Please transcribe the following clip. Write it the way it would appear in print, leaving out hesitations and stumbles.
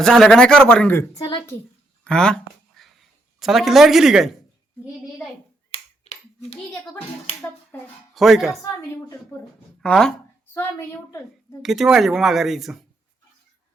झालं का नाही कारभारिंग? चला की. हा, चला की. लाईट गेली काय? गेली लाईट, गेली आता. बटन दाबताय. होय का? स्वामीनी उठल परत. हा. स्वामीनी उठल. किती वाजे माघारी यायचं?